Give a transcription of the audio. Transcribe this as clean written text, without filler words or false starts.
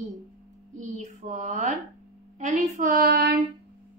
E for elephant.